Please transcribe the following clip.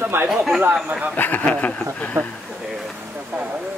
สมัยพ่อขุนรามนะครับ